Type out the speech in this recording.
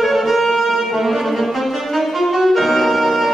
(no speech)